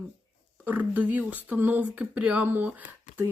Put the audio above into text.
Родові установки прямо.